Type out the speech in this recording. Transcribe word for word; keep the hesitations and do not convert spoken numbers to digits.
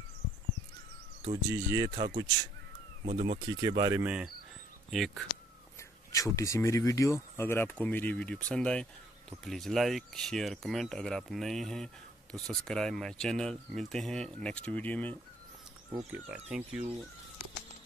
तो जी ये था कुछ मधुमक्खी के बारे में एक छोटी सी मेरी वीडियो। अगर आपको मेरी वीडियो पसंद आए तो please like, share, comment. अगर आप नए हैं तो subscribe my channel. मिलते हैं नेक्स्ट वीडियो में। Okay bye, thank you.